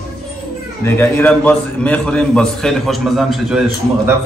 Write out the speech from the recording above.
دیگه ایرم باز می‌خوریم، باز خیلی خوشمزه میشه. جای شما قدر.